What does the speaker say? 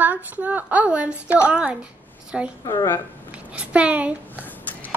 Box now. Oh, I'm still on. Sorry. All right. It's fine.